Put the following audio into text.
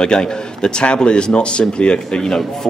Again, the tablet is not simply a